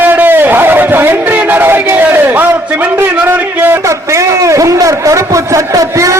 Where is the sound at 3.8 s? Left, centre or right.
Right.